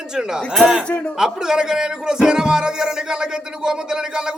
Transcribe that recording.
అప్పుడు కనుక నేను కులసేన వారధి కళ్ళకెత్తుని గోమతలని కళ్ళకు.